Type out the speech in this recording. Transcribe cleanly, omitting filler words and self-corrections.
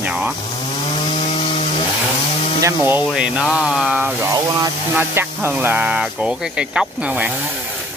Nhỏ. Nhánh mù u thì nó gỗ của nó chắc hơn là của cái cây cốc nha các bạn.